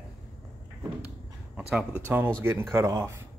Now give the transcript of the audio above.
On top of the tunnels getting cut off.